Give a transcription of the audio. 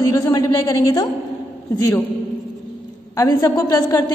0 से मल्टीप्लाई करेंगे तो 0। अब इन सबको प्लस करते।